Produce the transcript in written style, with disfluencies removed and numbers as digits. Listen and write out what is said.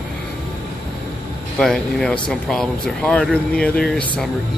But, you know, some problems are harder than the others, some are